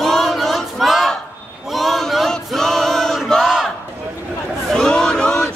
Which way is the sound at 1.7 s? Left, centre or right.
Centre.